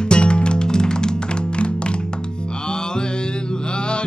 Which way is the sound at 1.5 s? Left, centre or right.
Left.